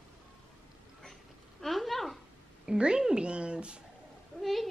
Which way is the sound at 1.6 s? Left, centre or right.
Centre.